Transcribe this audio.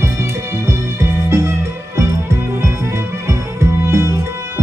(no speech)